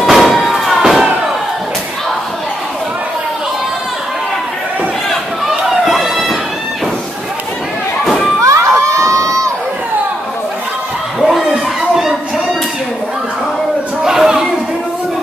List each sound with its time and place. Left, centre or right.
0.0 s music: centre
5.5 s run: centre
8.0 s thump: centre
8.4 s children shouting: right
11.1 s a sound: centre
14.0 s chatter: centre